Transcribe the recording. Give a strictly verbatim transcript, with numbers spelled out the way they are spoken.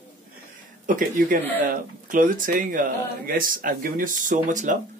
Okay, you can uh, close it saying, uh, guys, I've given you so much love.